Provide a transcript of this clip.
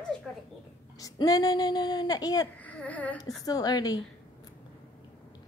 I'm just gonna eat it. No, not yet. It's still early.